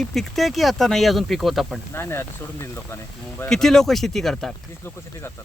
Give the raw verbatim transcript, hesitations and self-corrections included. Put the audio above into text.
पिकते की आता नाही अजून पिकवत आपण? नाही नाही, आता सोडून दिली लोकांनी मुंबई. किती लोक शेती करतात? तीस लोक शेती करतात.